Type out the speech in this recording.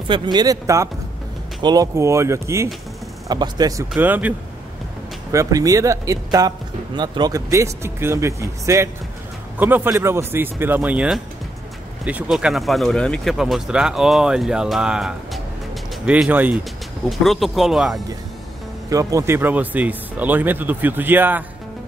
Foi a primeira etapa. Coloca o óleo aqui, abastece o câmbio. Foi a primeira etapa na troca deste câmbio aqui, certo? Como eu falei para vocês pela manhã, deixa eu colocar na panorâmica para mostrar. Olha lá, vejam aí o protocolo Águia que eu apontei para vocês. Alojamento do filtro de ar.